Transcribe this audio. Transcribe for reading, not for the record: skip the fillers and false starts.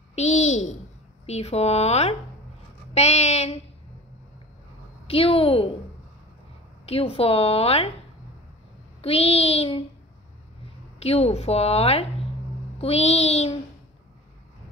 P, P for pen. Q, Q for queen. Q for queen.